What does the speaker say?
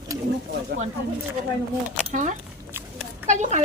ฮะ ก็อยู่หัน